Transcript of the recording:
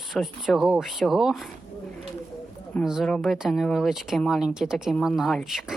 З цього всього зробити невеличкий маленький такий мангальчик.